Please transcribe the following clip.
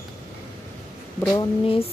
Brownies.